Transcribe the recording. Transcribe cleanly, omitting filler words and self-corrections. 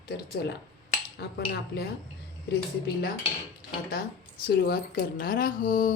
तर चला, आपण आपल्या रेसिपीला आता सुरुवात करणार आहोत.